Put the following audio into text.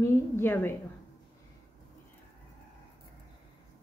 Mi llavero.